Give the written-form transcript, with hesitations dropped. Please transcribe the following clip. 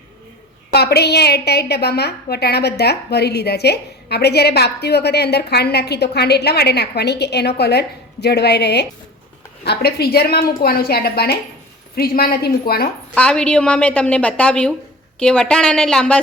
તો આપણે અહીંયા એરટાઈટ ડબ્બામાં વટાણા બધા ભરી લીધા છે. આપણે જ્યારે બાફતી વખતે અંદર ખાંડ નાખી, તો ખાંડ એટલા માટે નાખવાની કે એનો કલર જળવાઈ રહે. આપણે ફ્રીઝરમાં મૂકવાનો છે આ ડબ્બાને, ફ્રીજમાં નથી મૂકવાનો. આ વિડીયોમાં મેં તમને બતાવ્યું કે વટાણાને લાંબા